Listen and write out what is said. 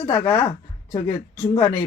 쓰다가 저게 중간에.